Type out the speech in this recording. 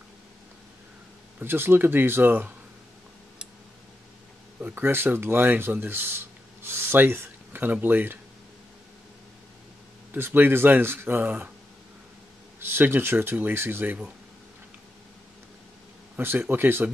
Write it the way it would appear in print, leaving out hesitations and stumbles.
But just look at these aggressive lines on this scythe kind of blade. This blade design is signature to Lacey Zabo. I say, okay, so.